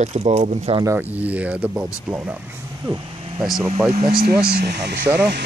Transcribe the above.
Checked the bulb and found out, yeah, the bulb's blown up. Ooh, nice little bike next to us, little Honda Shadow.